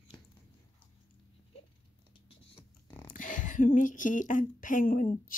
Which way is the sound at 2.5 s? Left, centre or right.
Centre.